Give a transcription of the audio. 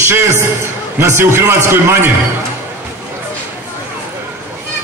6 nas je u Hrvatskoj manje.